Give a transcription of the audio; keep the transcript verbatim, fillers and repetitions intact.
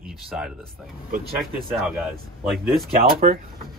Each side of this thing. But check this out, guys. Like this caliper.